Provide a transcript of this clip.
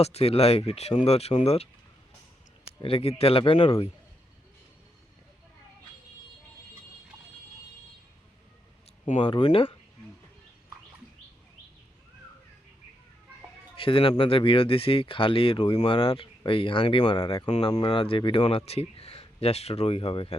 অস্থির life hit, সুন্দর সুন্দর। এটা কি তেলাপিয়া না রুই? উমা, রুই না? সেদিন আপনাদের ভিডিও দিছি খালি রুই মারার, ওই হাংরি মারার। এখন আমরা যে ভিডিও বানাচ্ছি জাস্ট রুই হবে খালি।